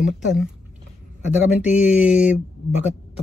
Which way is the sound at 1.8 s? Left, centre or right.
Centre.